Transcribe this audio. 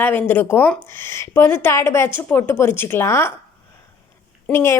வெந்திருக்கும். இப்போ வந்து தேர்டு பேட்சும் போட்டு பொரிச்சிக்கலாம். நீங்கள்.